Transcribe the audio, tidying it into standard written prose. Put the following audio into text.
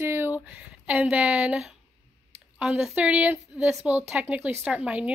And then on the 30th, this will technically start my new